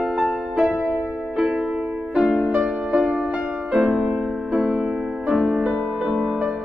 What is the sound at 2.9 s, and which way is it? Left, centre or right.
Music, centre.